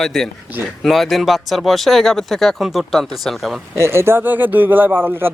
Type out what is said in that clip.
9 দিন। জি। 9 দিন বাচ্চার বয়সে এই গাভীর থেকে এখন দুধ টানতেছেন কেমন? এটা থেকে দুই বেলায় 12 লিটার।